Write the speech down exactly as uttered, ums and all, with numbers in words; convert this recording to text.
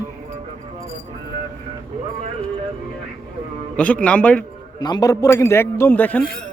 দর্শক, number number পুরো কিন্তু একদম দেখেন।